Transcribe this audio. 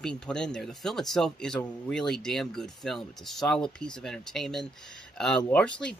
Being put in there. The film itself is a really damn good film. It's a solid piece of entertainment, largely